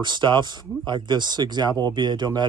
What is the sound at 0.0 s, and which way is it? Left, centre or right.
Speech, centre.